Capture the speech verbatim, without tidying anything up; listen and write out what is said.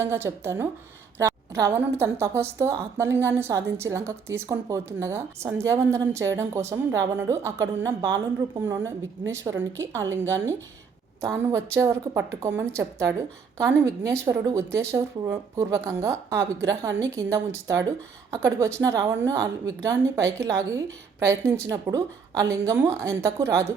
చెప్తాను. రావణుడు తన తపస్సుతో ఆత్మలింగాన్ని సాధించి లంకకు తీసుకొని పోతుండగా సంధ్యావందనం చేయడం కోసం రావణుడు అక్కడున్న బాలుని రూపంలోని విఘ్నేశ్వరునికి ఆ లింగాన్ని తాను వచ్చే వరకు పట్టుకోమని చెప్తాడు. కానీ విఘ్నేశ్వరుడు ఉద్దేశపూర్వకంగా ఆ విగ్రహాన్ని కింద ఉంచుతాడు. అక్కడికి వచ్చిన రావణుడు ఆ విగ్రహాన్ని పైకి లాగి ప్రయత్నించినప్పుడు ఆ లింగము ఎంతకు రాదు.